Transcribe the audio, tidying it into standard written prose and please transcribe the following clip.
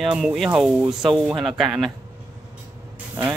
Mũi hầu sâu hay là cạn này. Đấy.